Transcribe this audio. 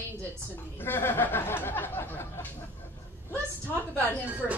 It to me. Let's talk about him for a